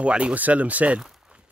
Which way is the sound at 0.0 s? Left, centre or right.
Right.